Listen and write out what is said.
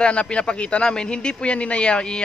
Na pinapakita namin, hindi po yan.